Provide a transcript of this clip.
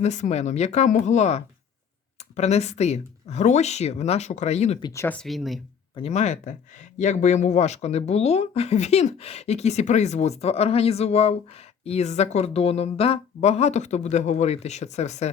Бізнесменом, яка могла принести гроші в нашу країну під час війни. Понімаєте? Як би йому важко не було, він якісь і производства організував із за кордоном. Да? Багато хто буде говорити, що це все.